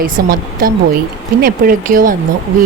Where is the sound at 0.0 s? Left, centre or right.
Right.